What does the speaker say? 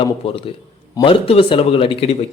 போகிறது, மருத்துவ செலவுகள் அடிக்கடி.